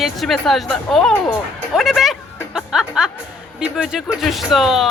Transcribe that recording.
Milliyetçi mesajlar. Oo, o ne be? Bir böcek uçuştu.